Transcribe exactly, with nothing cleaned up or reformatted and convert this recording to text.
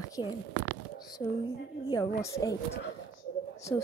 In. So yeah, it was eight. So.